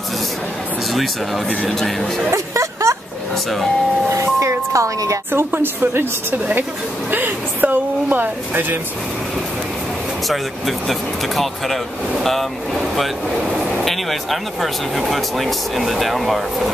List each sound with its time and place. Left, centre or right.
1.8 s speech: centre
2.3 s a sound: right
4.1 s speech: right
5.3 s a woman's voice: right
10.9 s speech: centre